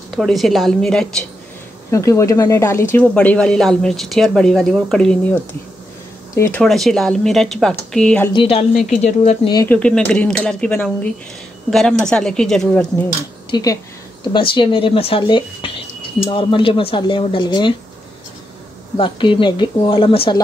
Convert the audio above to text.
थोड़ी सी लाल मिर्च, क्योंकि वो जो मैंने डाली थी वो बड़ी वाली लाल मिर्च थी और बड़ी वाली वो कड़वी नहीं होती, तो ये थोड़ा सी लाल मिर्च। बाकी हल्दी डालने की ज़रूरत नहीं है क्योंकि मैं ग्रीन कलर की बनाऊंगी, गरम मसाले की ज़रूरत नहीं है, ठीक है। तो बस ये मेरे मसाले नॉर्मल जो मसाले हैं वो डल गए हैं। बाकी मैगी वो वाला मसाला।